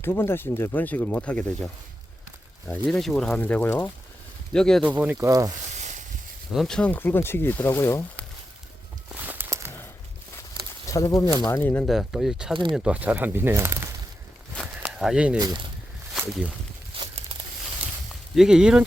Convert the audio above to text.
두 번 다시 이제 번식을 못 하게 되죠. 이런 식으로 하면 되고요. 여기에도 보니까 엄청 굵은 칡이 있더라고요. 찾아보면 많이 있는데 또 찾으면 또 잘 안 비네요. 아, 여기 있네, 여기. 여기요. 여기 이런.